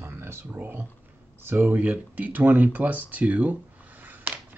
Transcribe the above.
On this roll. So we get d20 plus 2.